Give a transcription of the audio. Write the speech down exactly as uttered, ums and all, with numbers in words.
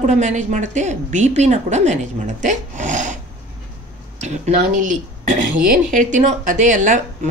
ಕೂಡ ಮ್ಯಾನೇಜ್ ಮಾಡುತ್ತೆ, ಬಿ ಪಿನ ಕೂಡ ಮ್ಯಾನೇಜ್ ಮಾಡುತ್ತೆ. ನಾನಿಲ್ಲಿ ಏನು ಹೇಳ್ತೀನೋ ಅದೇ ಎಲ್ಲ.